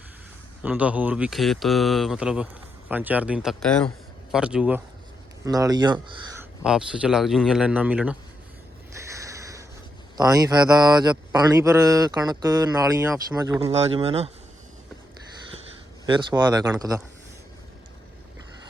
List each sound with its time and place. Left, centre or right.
0.6 s speech: centre
5.5 s speech: centre
6.7 s speech: centre
9.0 s a sound: centre
10.2 s speech: centre
13.8 s speech: right
16.0 s speech: centre